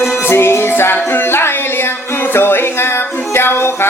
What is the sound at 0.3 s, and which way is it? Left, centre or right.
Music, left.